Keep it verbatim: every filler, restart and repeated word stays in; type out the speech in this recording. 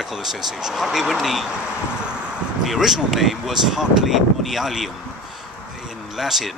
Association. Hartley Wintney, the original name was Hartley Monialium in Latin.